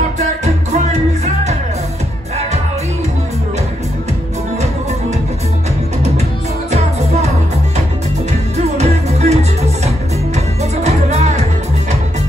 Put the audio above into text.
Acting crazy, and I leave. Sometimes upon you living creatures, but I come to life.